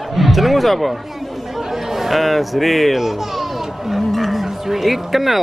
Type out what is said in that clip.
Jenengmu sapa? Azril. Iki kenal.